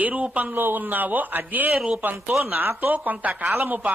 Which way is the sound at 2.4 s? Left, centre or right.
Right.